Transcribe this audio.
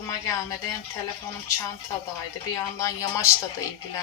Gelmedi. Hem telefonum çantadaydı. Bir yandan Yamaç'la da ilgilendim.